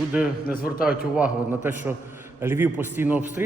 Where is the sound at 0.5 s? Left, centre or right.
Left.